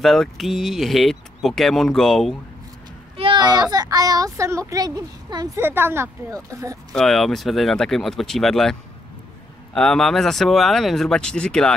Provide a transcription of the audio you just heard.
Velký hit Pokémon Go. Jo, a já jsem mokrý, když jsem se tam napil. Jo, my jsme tady na takovém odpočívadle. A máme za sebou, já nevím, zhruba 4 kiláky.